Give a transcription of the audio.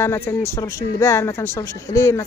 ما تنشربش اللبان، ما تنشربش الحليب، ما.